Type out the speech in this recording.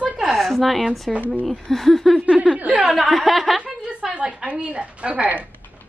Like a She's not answered me. No, I'm trying to decide, like, I mean, okay.